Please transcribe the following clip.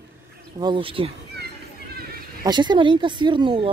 В Алуште. А сейчас я маленько свернула.